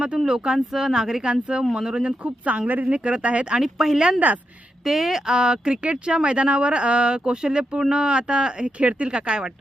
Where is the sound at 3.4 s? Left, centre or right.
Centre.